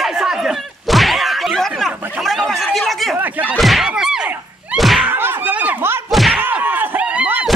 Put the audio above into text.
हमरा बाबा से दिल लगी। मार। मार।